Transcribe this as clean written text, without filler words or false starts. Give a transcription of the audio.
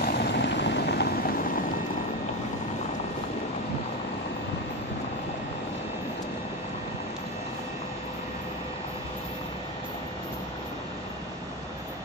(no speech)